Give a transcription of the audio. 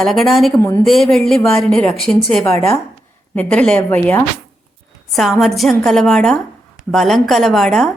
కలగడానికి ముందే వెళ్ళి వారిని రక్షించేవాడా, నిద్రలేవయ్యా. సామర్థ్యం కలవాడా, బలం కలవాడా.